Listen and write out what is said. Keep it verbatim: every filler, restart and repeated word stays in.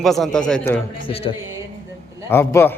ತುಂಬ ಸಂತೋಷ ಆಯಿತು ಸಿಸ್ಟರ್. ಹಬ್ಬ.